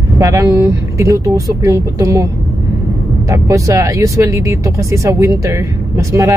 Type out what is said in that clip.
Parang tinutusok yung buto mo. Tapos usually dito kasi sa winter, mas marami.